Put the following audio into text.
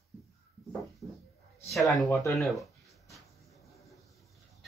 ꯁꯦꯂꯥꯏꯟ ꯋꯥꯇꯔꯅꯦꯕ.